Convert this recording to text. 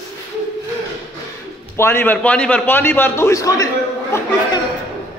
पानी भर, पानी भर, पानी भर, तू इसको दे।